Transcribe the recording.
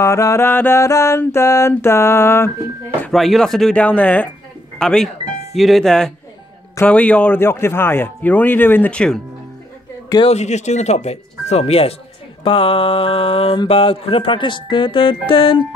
Da da da da da da. Right, you'll have to do it down there. Abby, you do it there. Chloe, you're at the octave higher. You're only doing the tune. Girls, you're just doing the top bit. Thumb, yes. Bam, ba. Could I practice? Da, da, dun.